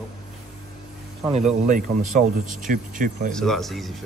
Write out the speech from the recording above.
Tiny little leak on the soldered tube to tube plate. So that's easy.